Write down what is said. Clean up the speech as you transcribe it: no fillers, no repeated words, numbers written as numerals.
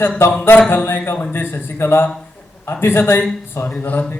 दमदार खलनायिका म्हणजे शशिकला. अतिशयताई, सॉरी जरा ते.